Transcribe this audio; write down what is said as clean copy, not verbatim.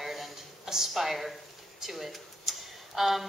And aspire to it.